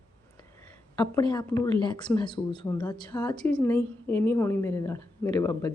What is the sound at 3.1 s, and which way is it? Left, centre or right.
A woman's voice, centre.